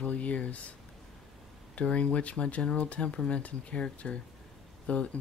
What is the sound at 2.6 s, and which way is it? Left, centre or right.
Speech, centre.